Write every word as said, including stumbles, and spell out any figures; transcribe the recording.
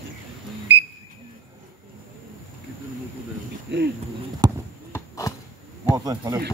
Boa, Tony, valeu.